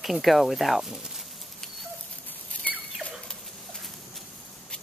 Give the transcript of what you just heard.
Can go without me.